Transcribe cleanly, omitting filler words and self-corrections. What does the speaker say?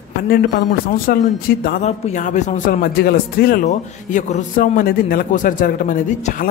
12-13 సంవత్సరాల నుంచి దాదాపు 50 సంవత్సరాల మధ్య గల స్త్రీలలో ఈ యొక్క ఋతుస్రావం అనేది నెలకోసారి జరగడం అనేది చాలా.